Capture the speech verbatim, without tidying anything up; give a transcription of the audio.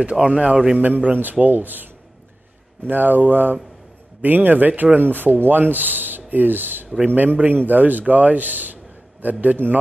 On our remembrance walls. Now, uh, being a veteran for once is remembering those guys that did not.